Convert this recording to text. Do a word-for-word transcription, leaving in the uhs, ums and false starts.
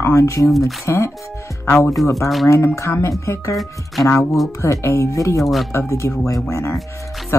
On June the tenth. I will do it by random comment picker, and I will put a video up of the giveaway winner. So